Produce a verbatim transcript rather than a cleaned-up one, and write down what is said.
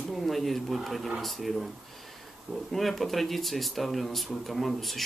Надеюсь, будет продемонстрирован. Вот. Ну, я по традиции ставлю на свою команду со.